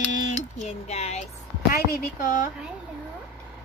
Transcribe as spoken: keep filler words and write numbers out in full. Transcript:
Yan guys. Hi, baby ko. Hello.